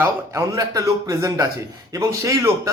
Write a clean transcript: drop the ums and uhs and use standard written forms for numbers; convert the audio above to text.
অন্য একটা লোক প্রেজেন্ট আছে এবং সেই লোকটা।